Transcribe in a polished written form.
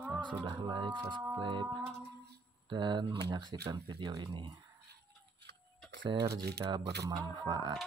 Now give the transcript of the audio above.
Yang sudah like, subscribe, dan menyaksikan video ini. Share jika bermanfaat.